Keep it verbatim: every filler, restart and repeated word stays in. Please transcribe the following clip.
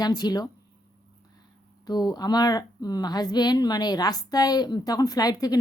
ছিল। তো আমার হাজব্যান্ড মানে রাস্তায় তখন ফ্লাইট থেকে।